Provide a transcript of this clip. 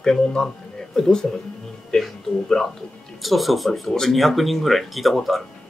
ポケモンなんてね、やっぱりどうしても任天堂ブランドっていう。そうそうそうそう。俺200人ぐらいに聞いたことある。